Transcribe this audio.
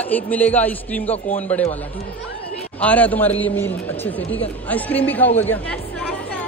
एक मिलेगा आइसक्रीम का कोन बड़े वाला, ठीक है। आ रहा है तुम्हारे लिए मील अच्छे से, ठीक है। आइसक्रीम भी खाओगे क्या?